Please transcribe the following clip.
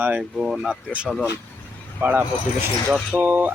ভাই বোন, আত্মীয় স্বজন, পাড়া প্রতিবেশী যত।